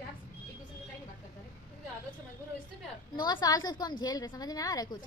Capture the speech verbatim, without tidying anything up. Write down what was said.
एक दूसरे से कहीं नहीं बात करता है, क्योंकि आदत से मजबूर हो इससे प्यार। नौ साल से उसको हम झेल रहे, समझ में आ रहा है कुछ?